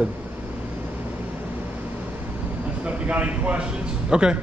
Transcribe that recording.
That stuff, you got any questions? Okay.